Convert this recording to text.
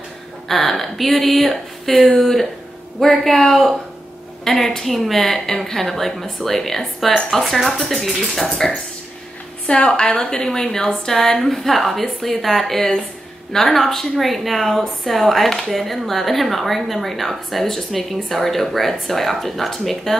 Beauty, food, workout, entertainment, and kind of like miscellaneous. But I'll start off with the beauty stuff first. So I love getting my nails done, but obviously that is not an option right now. So I've been in love, and I'm not wearing them right now because I was just making sourdough bread, so I opted not to make them.